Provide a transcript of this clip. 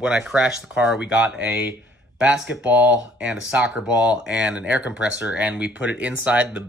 When I crashed the car, we got a basketball and a soccer ball and an air compressor, and we put it inside the